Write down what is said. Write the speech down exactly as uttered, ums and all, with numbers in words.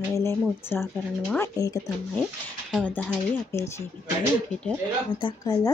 වෙලේම උත්සාහ කරනවා. ඒක තමයි කවදා හරි අපේ ජීවිතේ අපිට මතක් කරලා.